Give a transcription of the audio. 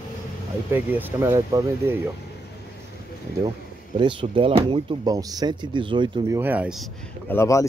Aí peguei essa caminhonete para vender aí, ó. Entendeu? Preço dela muito bom, 118 mil reais. Ela vale